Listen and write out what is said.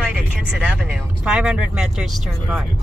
Right at Kensett Avenue. 500 meters, turn right.